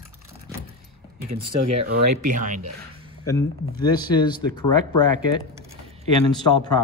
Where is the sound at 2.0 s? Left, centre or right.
Right.